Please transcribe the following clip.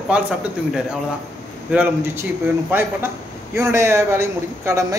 பால் சாப்பிட்டு தூங்கிட்டார், அவ்வளோதான். வேலை முடிஞ்சிச்சு. இப்போ இவனுக்கு பாய் போட்டால் இவனுடைய வேலையும் முடிஞ்சு, கடமை.